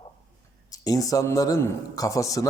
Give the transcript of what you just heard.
İnsanların kafasına.